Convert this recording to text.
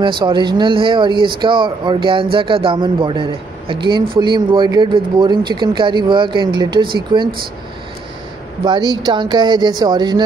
Original है और ये इसका ऑर्गेन्जा का दामन बॉर्डर है। Again fully embroidered with boring chikankari work and glitter sequence. बारीक टांका है जैसे ओरिजिनल।